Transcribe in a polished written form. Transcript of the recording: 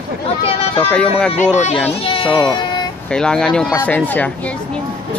So kayo mga guro diyan, so kailangan yung pasensya.